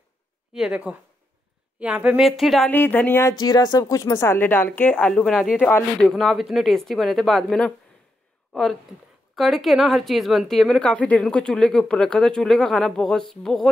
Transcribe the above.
ये देखो यहाँ पे मेथी डाली, धनिया, जीरा, सब कुछ मसाले डाल के आलू बना दिए थे। आलू देखना आप इतने टेस्टी बने थे बाद में ना, और कड़ के ना हर चीज़ बनती है। मैंने काफ़ी देर इनको चूल्हे के ऊपर रखा था। चूल्हे का खाना बहुत बहुत।